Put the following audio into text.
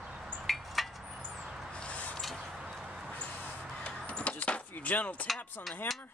Just a few gentle taps on the hammer.